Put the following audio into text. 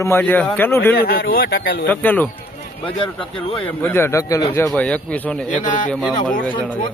જે કેટલું ઢીલું છે? ટકેલું. બજાર ટકેલું હોય એમ. બજાર ટકેલું છે ભાઈ. 2101 રૂપિયામાં માલ વેચાણો છે.